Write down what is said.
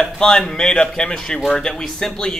A fun made-up chemistry word that we simply